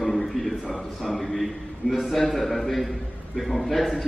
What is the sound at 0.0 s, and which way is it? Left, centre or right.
A man's voice, centre.